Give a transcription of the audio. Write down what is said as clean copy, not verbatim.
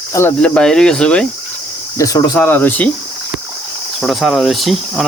আল্লাহ দিলে বাইরে গেছে গই। এটা ছোটো চারা রয়েছি, ছোটো চারা রয়েছি।